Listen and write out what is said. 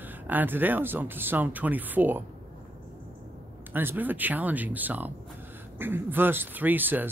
And today I was on to Psalm 24. And it's a bit of a challenging psalm. Verse 3 says,